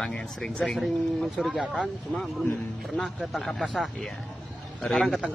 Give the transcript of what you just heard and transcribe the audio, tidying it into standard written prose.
Yang sering-sering mencurigakan, cuma belum pernah ketangkap basah. Iya. Sekarang ketangkap.